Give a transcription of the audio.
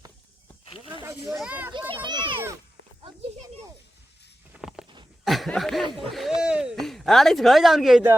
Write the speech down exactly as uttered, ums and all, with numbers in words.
अरे खंय जाऊन घे इथं.